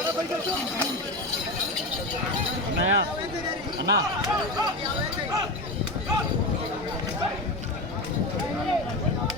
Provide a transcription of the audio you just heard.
అన్నయ్య, అన్నా.